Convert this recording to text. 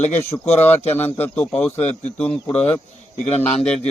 लगेच शुक्रवारच्या नंतर तो पाऊस तिथून पुढं इकडं नांदेड.